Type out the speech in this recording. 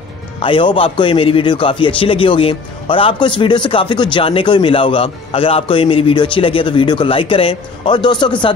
I hope आपको ये मेरी वीडियो काफ़ी अच्छी लगी होगी और आपको इस वीडियो से काफ़ी कुछ जानने को भी मिला होगा। अगर आपको ये मेरी वीडियो अच्छी लगी है तो वीडियो को लाइक करें और दोस्तों के साथ।